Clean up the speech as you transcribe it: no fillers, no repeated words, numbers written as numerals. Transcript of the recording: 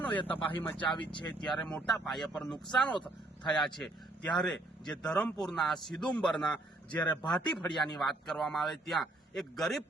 એ તબાહી મચાવી છે, ત્યારે મોટા પાયા પર નુકસાનો થયા છે. ત્યારે જે ધરમપુરના સિદુંબરના જ્યારે ભાટી ફળિયાની વાત કરવામાં આવે, ત્યાં એક ગરીબ